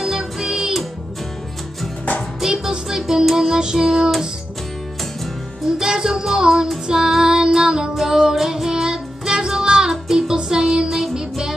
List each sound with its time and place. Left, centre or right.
0.0 s music: centre
2.4 s music: centre
5.7 s music: centre
6.9 s child singing: centre
7.9 s music: centre